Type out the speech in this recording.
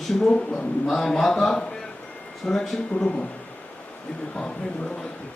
శిశువు మాత సురక్షిత్ కుటుంబం. దీన్ని పాంప్లెట్ కూడా మనకు.